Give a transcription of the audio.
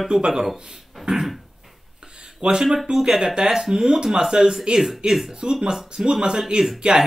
2 पर करो। Question number 2 क्या कहता है, smooth muscles is, smooth muscle is क्या है?